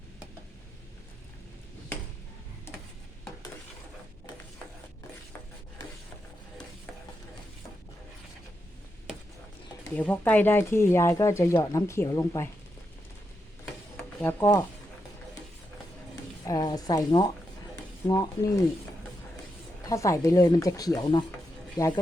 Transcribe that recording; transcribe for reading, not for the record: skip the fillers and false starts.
เดี๋ยวพอใกล้ได้ที่ยายก็จะเหยาะน้ำเขียวลงไป แล้วก็ ใส่เงาะ เงาะนี่ ถ้าใส่ไปเลยมันจะเขียวเนาะ ยายก็